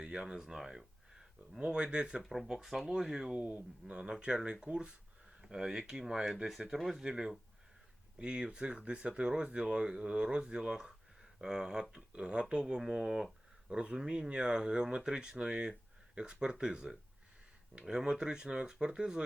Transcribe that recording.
Я не знаю. Мова йдеться про боксологію, навчальний курс, який має 10 розділів. І в цих 10 розділах готовимо розуміння геометричної експертизи. Геометричною експертизою.